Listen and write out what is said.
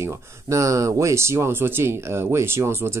哦。那我也希望说建议，我也希望说这。